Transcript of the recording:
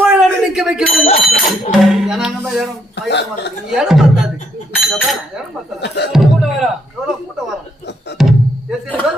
நிக்க வைக்க வேண்டும். ஏன்னா அங்கதான் இடம் ஆயிரமா இருக்குது. இடம் பத்தாது. இத பாரு, இடம் பத்தாது. கூட்டம் வரும். எவ்வளவு கூட்டம் வரும்? எத்தனை பேர்?